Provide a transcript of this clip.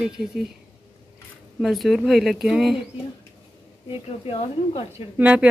देखिए जी, मजदूर भाई लगे हुए हैं। एक प्याज। मैं।